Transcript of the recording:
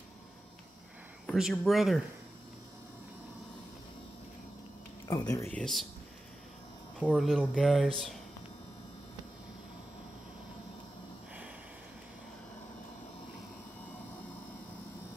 Where's your brother? Oh, there he is. Poor little guys.